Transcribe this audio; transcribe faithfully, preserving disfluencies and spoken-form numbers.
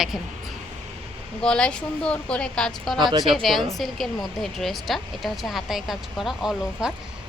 দেখেন, গলায় সুন্দর করে কাজ করা আছে। হাতায় কাজ করা। রেয়ন সিল্কের মধ্যে ড্রেসটা। এটা হচ্ছে হাতায় কাজ করা অল ওভার।